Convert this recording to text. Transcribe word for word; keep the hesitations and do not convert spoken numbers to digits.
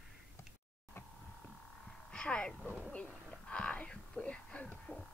Halloween er.